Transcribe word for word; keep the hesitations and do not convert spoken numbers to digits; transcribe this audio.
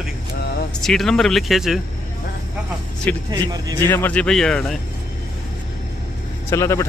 Seat number भी लिखे च। सीट जी है मर्जी भैया है। चला तो।